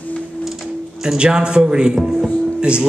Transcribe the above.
And John Fogerty is.